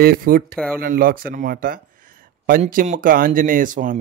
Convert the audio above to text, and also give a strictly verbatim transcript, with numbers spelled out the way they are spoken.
Food travel and vlogs అనమాట. పంచముఖ ఆంజనేయ స్వామి.